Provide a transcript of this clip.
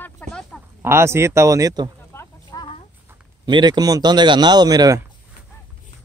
Ah, sí, está bonito. Mire qué montón de ganado, mire.